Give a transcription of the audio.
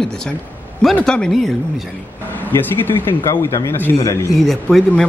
Te sale. Bueno, está, vení el lunes y salí. Y así que estuviste en Cahui también haciendo la línea. Y después me